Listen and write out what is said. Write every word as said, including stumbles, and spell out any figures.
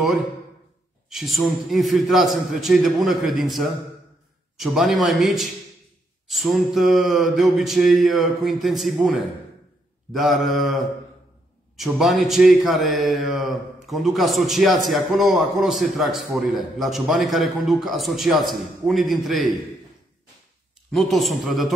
Și sunt infiltrați între cei de bună credință. Ciobanii mai mici sunt de obicei cu intenții bune, dar ciobanii cei care conduc asociații, acolo, acolo se trag sforile, la ciobanii care conduc asociații, unii dintre ei. Nu toți sunt trădători.